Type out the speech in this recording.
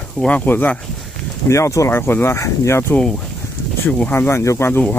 武汉火车站，你要坐哪个火车站？你要坐去武汉站，你就关注武汉。